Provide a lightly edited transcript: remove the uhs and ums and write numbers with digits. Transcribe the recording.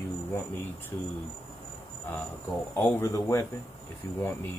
You want me to go over the weapon, if you want me